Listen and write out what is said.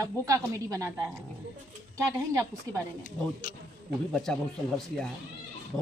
बोका कॉमेडी बनाता है, क्या कहेंगे आप उसके बारे में? बहुत वो भी बच्चा बहुत संघर्ष किया है।